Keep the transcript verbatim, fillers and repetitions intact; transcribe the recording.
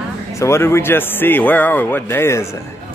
So what did we just see? Where are we? What day is it?